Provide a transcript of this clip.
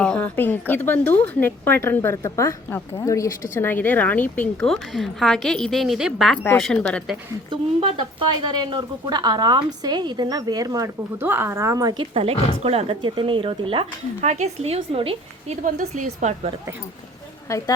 Pink. ಇದು ಬಂದು neck pattern ಬರುತ್ತಪ್ಪ. ನೋಡಿ, ಎಷ್ಟು ಚೆನ್ನಾಗಿದೆ, ರಾಣಿ ಪಿಂಕು. ಹಾಗೆ ಇದೇನಿದೆ, ಬ್ಯಾಕ್ ಪೋರ್ಷನ್ ಬರುತ್ತೆ. ತುಂಬಾ ದಪ್ಪ ಇದ್ದಾರೆ ಅನ್ನೋರ್ಗೂ ಕೂಡ ಆರಾಮ್ಸೆ ಇದನ್ನ ವೇರ್ ಮಾಡಬಹುದು. ಆರಾಮಾಗಿ ತಲೆ ಕೆಡಿಸ್ಕೊಳ್ಳೋ ಅಗತ್ಯತೆನೇ ಇರೋದಿಲ್ಲ. ಹಾಗೆ ಸ್ಲೀವ್ಸ್ ನೋಡಿ, ಇದು ಬಂದು ಸ್ಲೀವ್ಸ್ ಪಾರ್ಟ್ ಬರುತ್ತೆ, ಆಯ್ತಾ?